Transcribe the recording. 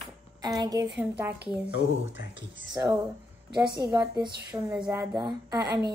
And I gave him Takis. Oh, Takis. So Jesse got this from Lazada. I mean.